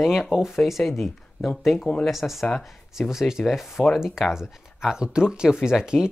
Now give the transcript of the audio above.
Senha ou Face ID. Não tem como ele acessar se você estiver fora de casa. O truque que eu fiz aqui.